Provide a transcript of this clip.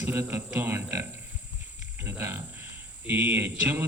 తత్వం అంటారు. కనుక ఈ యజ్ఞము.